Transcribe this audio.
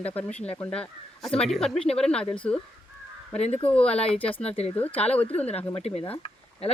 Permission లేకుండా అసలు మట్టికి పర్మిషన్ ఎవరని నాకు తెలుసు, మరి ఎందుకు అలా ఇది చేస్తున్నారో తెలియదు. చాలా ఒత్తిడి ఉంది నాకు మట్టి మీద. ఎలా.